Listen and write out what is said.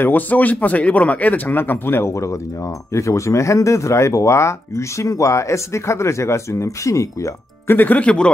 요거 쓰고 싶어서 일부러 막 애들 장난감 분해하고 그러거든요. 이렇게 보시면 핸드 드라이버와 유심과 SD카드를 제거할 수 있는 핀이 있고요. 근데 그렇게.